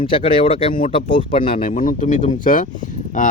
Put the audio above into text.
तुमच्याकडे एवढा काही मोठा पाऊस पडणार नाही, म्हणून तुम्ही तुमचं.